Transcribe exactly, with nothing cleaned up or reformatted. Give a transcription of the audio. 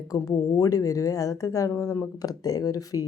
നിൽക്കുമ്പോൾ ഓടി വരുവേ. അതൊക്കെ കാണുമ്പോൾ നമുക്ക് പ്രത്യേക ഒരു ഫീൽ.